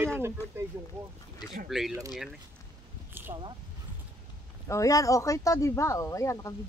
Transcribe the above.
Yan. Display lang yan eh. Oh, yan. Okay to, di ba? Oh, ayan, nakabidyo.